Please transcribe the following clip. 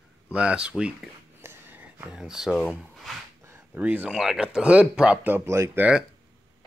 last week. And so the reason why I got the hood propped up like that.